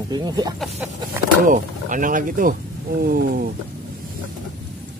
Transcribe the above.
Bingung ya. Tuh, andang lagi tuh.